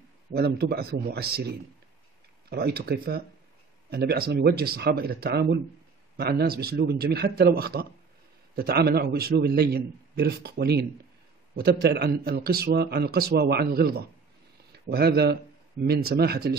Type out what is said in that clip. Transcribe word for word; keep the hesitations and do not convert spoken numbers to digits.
ولم تبعثوا معسرين. رأيت كيف النبي عليه الصلاة والسلام يوجه الصحابة إلى التعامل مع الناس بأسلوب جميل، حتى لو أخطأ تتعامل معه بأسلوب لين، برفق ولين، وتبتعد عن القسوة عن القسوة وعن الغلظة. وهذا من سماحة.